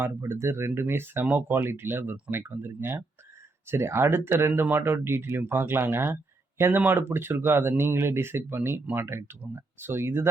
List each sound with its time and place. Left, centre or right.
0.2 s speech: right